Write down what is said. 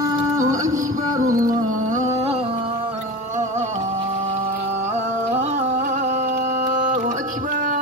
أكبر الله أكبر.